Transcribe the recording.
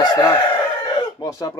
Mostrar para